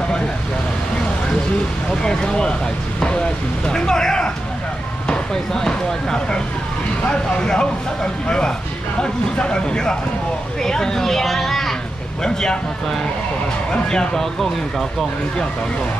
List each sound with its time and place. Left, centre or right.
1.9 s speech: centre
3.6 s speech: centre